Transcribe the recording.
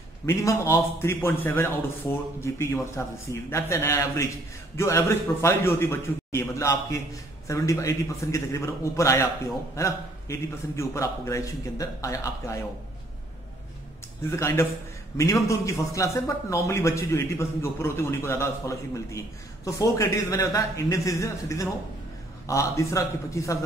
Minimum of 3.7 out of 4 GPA you must have received. That's an average. जो average profile जो होती है बच्चों की, मतलब आपके 70-80% के तकरीबन ऊपर आए आपके हो, है ना, 80% के ऊपर आपको ग्रेजुएशन के अंदर आया आपके आए हो। This is kind of minimum तो उनकी फर्स्ट क्लास है, बट नॉर्मली बच्चे जो 80% के ऊपर होते हैं उन्हीं को ज्यादा स्कॉलरशिप मिलती है। तो 4 क्राइटेरिया मैंने बताया, इंडियन सिटीजन हो, तीसरा कि 25 साल।